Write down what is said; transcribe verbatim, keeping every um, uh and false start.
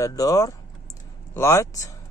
Door, light.